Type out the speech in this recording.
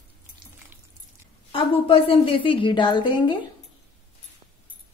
अब ऊपर से हम देसी घी डाल देंगे।